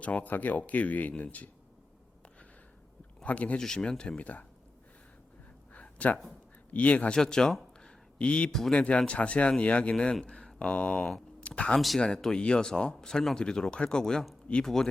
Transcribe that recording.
정확하게 어깨 위에 있는지 확인해 주시면 됩니다. 자, 이해 가셨죠? 이 부분에 대한 자세한 이야기는 다음 시간에 또 이어서 설명드리도록 할 거고요. 이 부분에